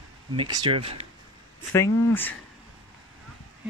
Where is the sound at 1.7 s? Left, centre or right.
Centre.